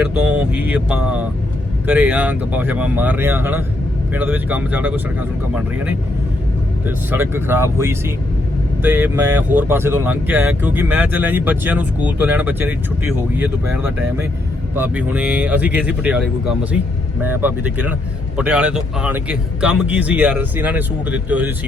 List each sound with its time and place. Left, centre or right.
0.0 s speech: centre
6.8 s speech: centre